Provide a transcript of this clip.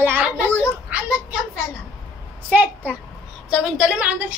العرجون. عندك كام سنة؟ 6. طب انت ليه ما عندكش؟